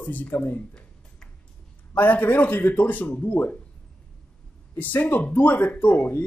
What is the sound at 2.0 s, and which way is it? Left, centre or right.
Speech, left.